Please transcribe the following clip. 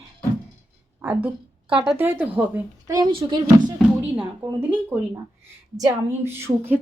আর দুঃখ কাটাতে হয়তো হবে। তাই আমি সুখের ভরসা করি না, কোনো দিনই করি না যে আমি সুখে।